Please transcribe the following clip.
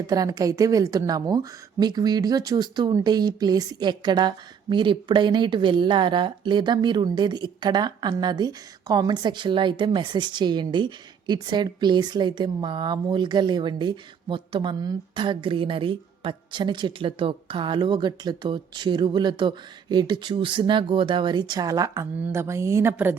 క్షేత్రానికి అయితే వెళ్తున్నాము. మీకు వీడియో చూస్తూ ఉంటే ఈ ప్లేస్ ఎక్కడ, మీరు ఎప్పుడైనా ఇటు వెళ్ళారా, లేదా మీరు ఉండేది ఎక్కడ అన్నది కామెంట్ సెక్షన్లో అయితే మెసేజ్ చేయండి. ఇటు సైడ్ ప్లేస్లు అయితే మామూలుగా లేవండి. మొత్తం అంతా గ్రీనరీ, పచ్చని చెట్లతో, కాలువ గట్లతో, చెరువులతో, ఎటు చూసినా గోదావరి. చాలా అందమైన ప్రదేశం.